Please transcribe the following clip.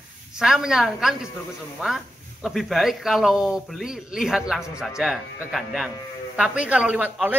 Saya menyarankan ke sedulurku semua, lebih baik kalau beli lihat langsung saja ke kandang. Tapi kalau lewat online.